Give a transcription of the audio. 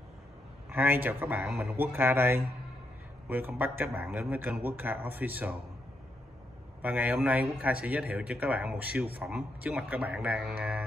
Hi, chào các bạn, mình Quốc Kha đây. Welcome back các bạn đến với kênh Quốc Kha Official. Và ngày hôm nay Quốc Kha sẽ giới thiệu cho các bạn một siêu phẩm trước mặt các bạn đang.